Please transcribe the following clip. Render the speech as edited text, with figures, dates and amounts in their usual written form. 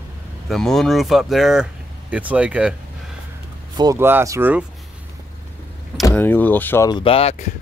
The moonroof up there, it's like a full glass roof. And a little shot of the back.